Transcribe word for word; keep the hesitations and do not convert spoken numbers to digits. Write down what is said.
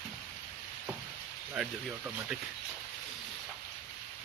Light जल गई automatic.